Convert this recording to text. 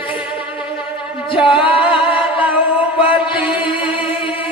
জ্বালাও বাতি।